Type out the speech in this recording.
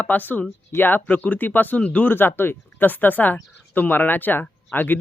पासून, या प्रकृतीपासून दूर जातोय, तसतसा तो मरणाच्या अगदी.